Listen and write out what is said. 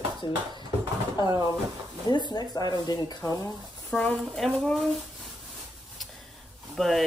Too. This next item didn't come from Amazon, but